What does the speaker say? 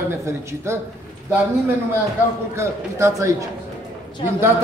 Nefericită, dar nimeni nu mai ia în calcul că, uitați aici, din data